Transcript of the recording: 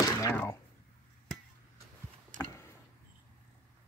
Now.